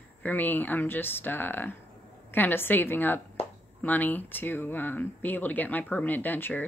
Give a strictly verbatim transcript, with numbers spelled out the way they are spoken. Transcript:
For me, I'm just uh, kind of saving up money to um, be able to get my permanent denture.